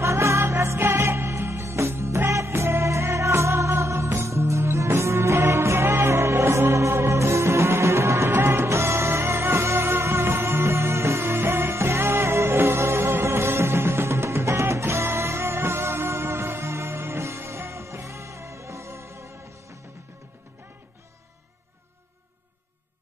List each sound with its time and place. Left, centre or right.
0.0 s music: right